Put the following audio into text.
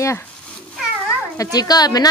Chỉ có bên.